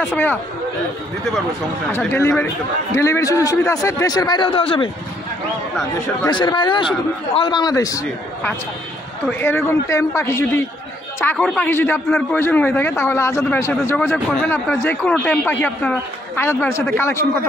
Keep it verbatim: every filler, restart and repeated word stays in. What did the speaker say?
আছে ভাইয়া? দিতে পারবো, সমস্যা নেই। আচ্ছা, ডেলিভারি ডেলিভারি সুযোগ সুবিধা আছে, দেশের বাইরেও দেওয়া যাবে? না, দেশের দেশের বাইরে না, শুধু অল বাংলাদেশ। জি। আচ্ছা, তো এরকম টেম পাখি যদি, চাকর পাখি যদি আপনাদের প্রয়োজন হয়ে থাকে তাহলে আজাদ ভাইয়ের সাথে যোগাযোগ করবেন। আপনারা যে কোনো টেম পাখি আপনারা আজাদ ভাইয়ের সাথে কালেকশন করতে।